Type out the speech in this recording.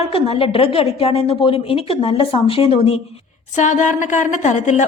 അയാൾക്ക് നല്ല drug addict ആണെന്ന് പോലും എനിക്ക് നല്ല സംശയം തോന്നി. സാധാരണക്കാരന്റെ തരത്തിലുള്ള